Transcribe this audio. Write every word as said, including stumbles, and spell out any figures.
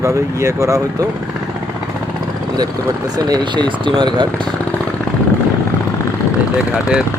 ভাবে ইয়ে করা হইতো। দেখতে পারতেছেন এই সেই স্টিমার ঘাট, এই যে ঘাটের।